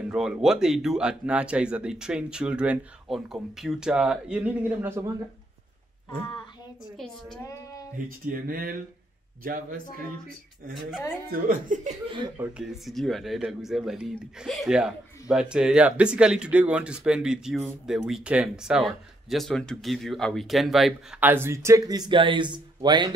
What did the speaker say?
Enroll. What they do at Nurture is that they train children on computer. Hiyo nini ingine mnasomanga? HTML, JavaScript. So okay, sijui wanaenda kusema nini. Yeah, but yeah, basically today we want to spend with you the weekend. Sawa? Just want to give you a weekend vibe as we take these guys waende.